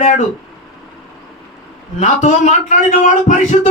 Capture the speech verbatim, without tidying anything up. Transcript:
నాతో మాట్లాడిన వాడు పరిశుద్ధుడు.